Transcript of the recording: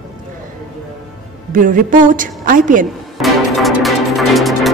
Bureau report, IPN।